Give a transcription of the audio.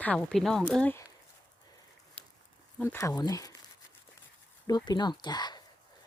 ฒ่าพี่น้องเอ้ย มันเฒ่านี่ ดูพี่น้องจ้า